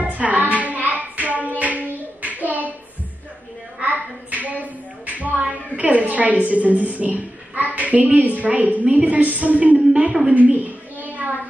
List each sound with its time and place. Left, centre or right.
0.0 s music: right
1.6 s child singing: right
3.8 s a sound: right
5.0 s music: right
5.8 s a woman's voice: right
10.3 s a sound: right